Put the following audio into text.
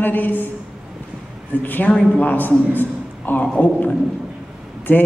The cherry blossoms are open day.